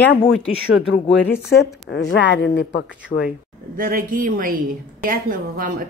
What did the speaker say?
У меня будет еще другой рецепт, жареный пакчой. Дорогие мои, приятного вам.